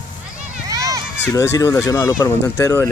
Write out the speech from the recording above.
Si lo es Fundación Nueva Luz para el mundo entero.